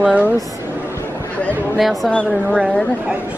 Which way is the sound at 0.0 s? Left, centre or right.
Centre.